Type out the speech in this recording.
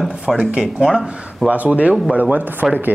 ફડકે. કોણ? વાસુદેવ બળવંત ફડકે.